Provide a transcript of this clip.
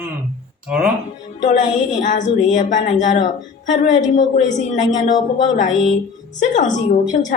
ဟုတ်နော်။ တော်လှန်ရေးအင်အားစုတွေရဲ့ပန်းတိုင်ကတော့ ဖက်ဒရယ်ဒီမိုကရေစီနိုင်ငံတော်ပေါ်ပေါက်လာရေး၊ စစ်ကောင်စီကိုဖြုတ်ချ